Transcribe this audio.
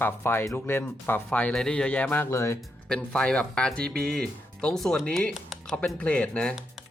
ปรับไฟลูกเล่น ปรับไฟอะไรได้เยอะแยะมากเลย เป็นไฟแบบ RGB ตรงส่วนนี้เขาเป็น plate นะ